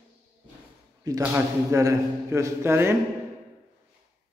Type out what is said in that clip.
Bir daha sizlere göstereyim.